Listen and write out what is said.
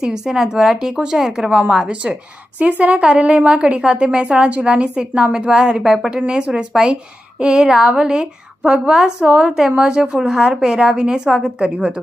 શિવસેના દ્વારા ટેકો જાહેર કરવામાં આવ્યો છે. શિવસેના કાર્યાલયમાં કડી ખાતે મહેસાણા જિલ્લાની સીટના ઉમેદવાર હરિભાઈ પટેલને સુરેશભાઈ એ રાવલે ભગવા શોલ તેમજ ફુલહાર પહેરાવીને સ્વાગત કર્યું હતું.